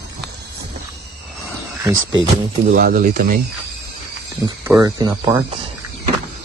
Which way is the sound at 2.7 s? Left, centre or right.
Right.